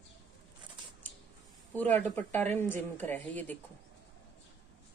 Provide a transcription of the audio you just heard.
पूरा दुपट्टा रिमझिम करे है, ये देखो।